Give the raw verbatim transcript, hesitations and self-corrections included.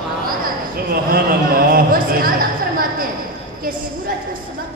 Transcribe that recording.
सुभान अल्लाह। गौसे आज़म फरमाते हैं कि सूरज उस वक्त।